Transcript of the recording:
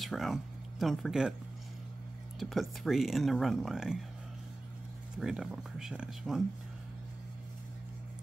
Row, don't forget to put 3 in the runway. 3 double crochets. 1,